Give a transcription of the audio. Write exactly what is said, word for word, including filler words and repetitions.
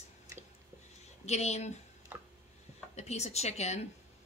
Getting the piece of chicken.